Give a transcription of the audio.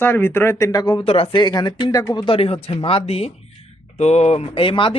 তার ভিতরে তিনটা কবুতর আছে, এখানে তিনটা কবুতরই হচ্ছে মাদি। তো এই মাদি।